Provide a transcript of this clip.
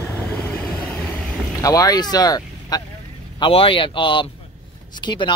How are you, sir? How are you? Just keep an